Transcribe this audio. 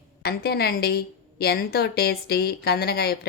అంతేనండి, ఎంతో tasty కందనకాయ fry.